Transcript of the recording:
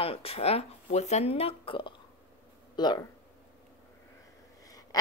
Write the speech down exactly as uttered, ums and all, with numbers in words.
Counter with a knuckler.